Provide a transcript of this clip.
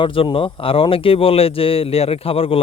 জন্য। আর অনেকেই বলে যে লেয়ারের খাবারগুলো।